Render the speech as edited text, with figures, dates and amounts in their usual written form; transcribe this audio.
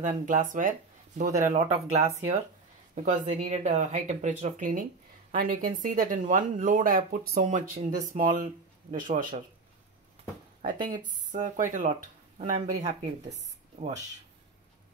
Than glassware, though there are a lot of glass here because they needed a high temperature of cleaning. And you can see that in one load I have put so much in this small dishwasher. I think it's quite a lot, and I'm very happy with this wash.